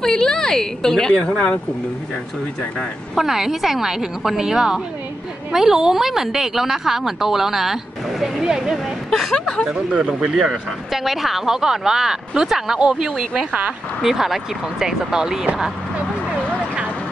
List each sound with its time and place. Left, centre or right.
0.0 s a woman's voice: centre
2.8 s speech: centre
9.1 s speech: centre
9.7 s speech: centre
10.3 s speech: centre